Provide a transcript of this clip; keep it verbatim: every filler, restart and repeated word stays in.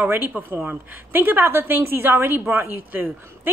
Already performed. Think about the things he's already brought you through. Think